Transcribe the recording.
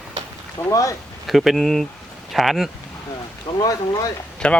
200 คือเป็นชั้น 200 200 ชั้น